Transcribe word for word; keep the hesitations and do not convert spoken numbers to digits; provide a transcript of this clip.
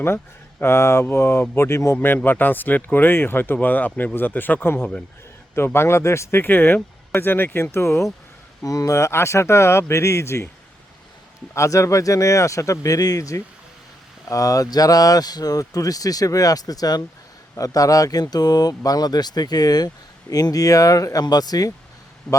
না, body movement বা translate করেই হয়তো বা আপনি বোঝাতে সক্ষম হবেন। তো বাংলাদেশ থেকে আজারবাইজানে কিন্তু উম, আসাটা ভেরি ইজি। আজারবাইজানে আসাটা ভেরি ইজি। যারা ট্যুরিস্ট হিসেবে আসতে চান, আহ, তারা কিন্তু বাংলাদেশ থেকে ইন্ডিয়ার এম্বাসি। বা।